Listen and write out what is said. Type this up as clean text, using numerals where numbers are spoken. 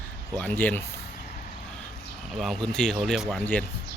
หวานเย็น บางพื้นที่เขาเรียกหวานเย็น